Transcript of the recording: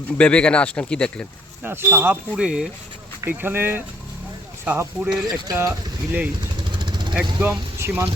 ভেবে এখানে আসলেন, কি দেখলেন? না, শাহাপুরে, এখানে শাহাপুরের একটা ভিলেজ, একদম সীমান্ত।